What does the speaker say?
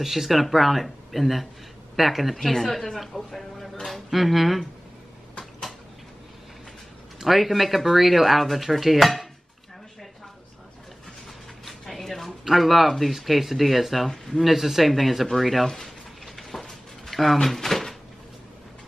So she's going to brown it in the back in the pan. Just so it doesn't open whenever I... Mm-hmm. Or you can make a burrito out of the tortilla. I wish we had taco sauce, but I ate it all. I love these quesadillas, though. It's the same thing as a burrito.